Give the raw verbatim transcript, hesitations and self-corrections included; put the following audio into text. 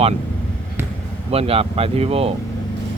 อน เบิ้ลกลับไปที่พี่โบ